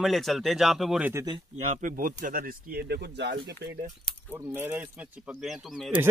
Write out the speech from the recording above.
में ले चलते हैं जहाँ पे वो रहते थे। यहाँ पे बहुत ज्यादा रिस्की है, देखो जाल के पेड़ है और मेरे इसमें चिपक गए हैं तो मेरे।